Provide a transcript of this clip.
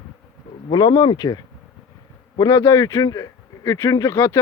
Bulamam ki. Buna da üçüncü katı.